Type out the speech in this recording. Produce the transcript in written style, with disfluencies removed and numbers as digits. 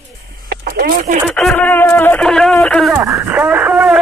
Büyük Kirmenin yanındaki bina altında. Şahıslar.